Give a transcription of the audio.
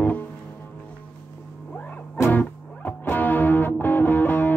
(no speech)